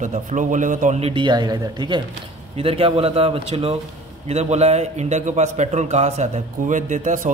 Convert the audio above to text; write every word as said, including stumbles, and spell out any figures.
था। फ्लो बोलेगा तो ओनली डी आएगा इधर, ठीक है। इधर क्या बोला था बच्चे लोग, इधर बोला है इंडिया के पास पेट्रोल कहाँ से आता है, कुवैत देता है, सऊदी।